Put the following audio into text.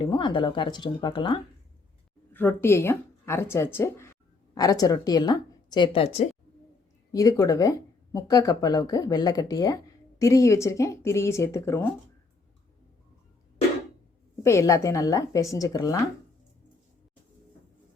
முடியுமோ அந்த அளவுக்கு அரைச்சிட்டு வந்து பார்க்கலாம். ரொட்டியையும் அரைச்சாச்சு. அரைச்ச ரொட்டியெல்லாம் சேர்த்தாச்சு. இது கூடவே 3/4 கப் அளவுக்கு வெள்ளைக்கட்டியை திருகி வச்சுருக்கேன். திருகி சேர்த்துக்கிருவோம். இப்போ எல்லாத்தையும் நல்லா பிசைஞ்சுக்கிறலாம்.